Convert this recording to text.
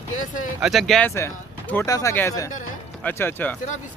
Gas है। अच्छा gas है, छोटा सा गैस है। अच्छा अच्छा। सिर्फ।